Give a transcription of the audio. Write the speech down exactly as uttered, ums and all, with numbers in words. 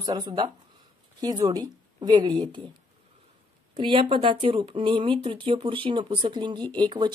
सुद्धा ही जोडी वेगळी येते. क्रियापदाचे रूप नेहमी तृतीय पुरुषी नपुसकलिंगी एकवचनी.